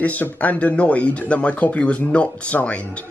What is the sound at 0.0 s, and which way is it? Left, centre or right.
Speech, centre.